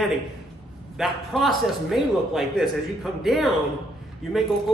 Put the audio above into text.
That process may look like this. As you come down, you may go